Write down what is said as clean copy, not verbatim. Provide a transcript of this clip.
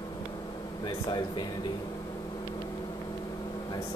Nice size vanity. Nice.